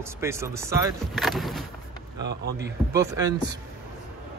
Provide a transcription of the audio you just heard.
Space on the side, on the both ends.